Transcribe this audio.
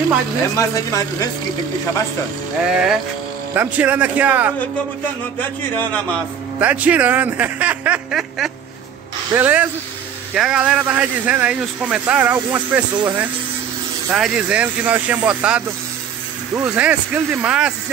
Demais, 200 É massa demais, 200 quilos, tem que deixar bastante. É. Estamos tirando aqui a... Eu tô botando não, tô tirando a massa. Tá tirando. Beleza? Que a galera tava dizendo aí nos comentários, algumas pessoas, né? Tava dizendo que nós tínhamos botado 200 quilos de massa.